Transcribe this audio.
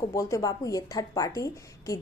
को बोलते हो बापू ये थर्ड पार्टी की।